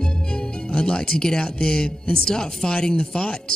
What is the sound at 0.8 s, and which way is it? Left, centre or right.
Speech, left.